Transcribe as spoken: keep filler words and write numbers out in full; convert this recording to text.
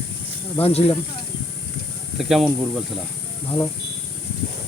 বানছিলাম। তো কেমন গুড় বলছিল? ভালো।